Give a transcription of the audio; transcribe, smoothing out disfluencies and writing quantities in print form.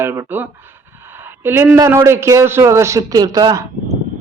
ಹೇಳ್ಬಿಟ್ಟು. ಇಲ್ಲಿಂದ ನೋಡಿ ಕೇವ್ಸು ಅಗಸ್ತ್ಯ ತೀರ್ಥ.